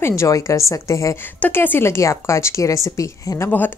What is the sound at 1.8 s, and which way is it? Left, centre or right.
A woman's voice, left.